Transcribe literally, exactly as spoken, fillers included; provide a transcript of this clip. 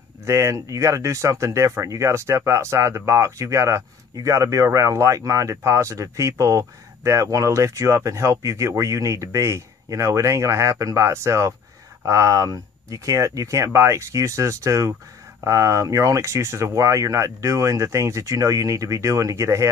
then you gotta do something different. You gotta step outside the box. You gotta, you gotta be around like-minded, positive people that wanna lift you up and help you get where you need to be. You know, it ain't gonna happen by itself. Um, you can't, you can't buy excuses to, um, your own excuses of why you're not doing the things that you know you need to be doing to get ahead.